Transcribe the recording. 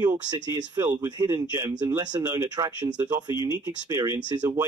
York City is filled with hidden gems and lesser-known attractions that offer unique experiences away.